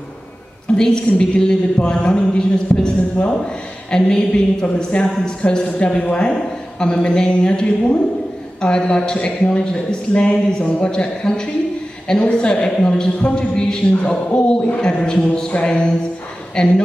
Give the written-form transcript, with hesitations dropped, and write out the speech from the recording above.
These can be delivered by a non-Indigenous person as well, and me being from the southeast coast of WA, I'm a Manang Ngadju woman. I'd like to acknowledge that this land is on Whadjuk country and also acknowledge the contributions of all Aboriginal Australians and